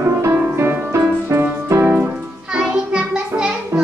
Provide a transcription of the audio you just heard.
Хай написано.